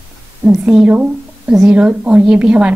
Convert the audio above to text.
0 0 और ये भी हमारे।